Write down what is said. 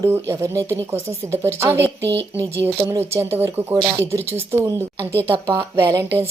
ఎవరినైతే నీ కోసం సిద్ధపరిచే వ్యక్తి నీ జీవితంలో వచ్చేంత వరకు కూడా ఎదురు చూస్తూ ఉండు. అంతే తప్ప వ్యాలంటైన్స్.